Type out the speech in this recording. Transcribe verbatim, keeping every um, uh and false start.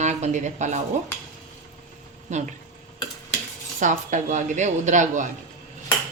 ಬಂದಿದೆ ಪಲಾವು ನೋಡಿರಿ, ಸಾಫ್ಟಾಗೂ ಆಗಿದೆ, ಉದ್ರಾಗೂ ಆಗಿದೆ.